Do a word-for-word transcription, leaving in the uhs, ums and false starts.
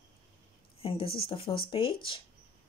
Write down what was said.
And this is the first page.